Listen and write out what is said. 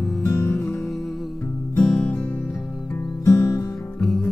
(no speech)